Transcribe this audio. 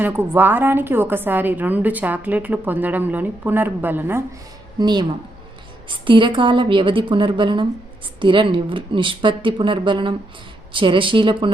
వారానికి ఒకసారి 2 చాక్లెట్లు పొందడంలోని పునర్బలన నియమం. స్థిరకాల వ్యవధి పునర్బలనం, స్థిర నిష్పత్తి పునర్బలనం, చరశీల.